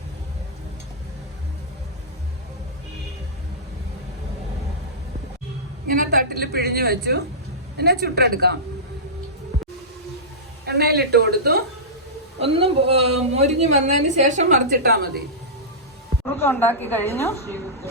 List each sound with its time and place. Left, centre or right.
5.9 s a woman's voice: right
10.7 s a woman's voice: right
12.4 s a woman's voice: right
16.2 s a woman's voice: centre